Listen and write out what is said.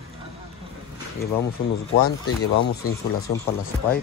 Llevamos unos guantes, llevamos insulación para las pipes.